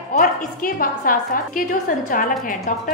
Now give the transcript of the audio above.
और इसके साथ साथ के जो संचालक हैं डॉक्टर।